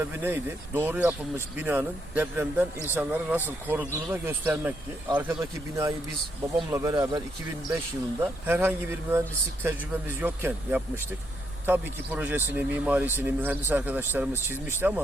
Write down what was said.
Neydi? Doğru yapılmış binanın depremden insanları nasıl koruduğunu da göstermekti. Arkadaki binayı biz babamla beraber 2005 yılında herhangi bir mühendislik tecrübemiz yokken yapmıştık. Tabii ki projesini, mimarisini mühendis arkadaşlarımız çizmişti ama